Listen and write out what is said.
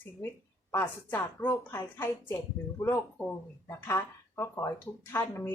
ชีวิตปราศจากโรคภัยไข้เจ็บหรือโรคโควิดนะคะ ก็ขอให้ทุกท่านมี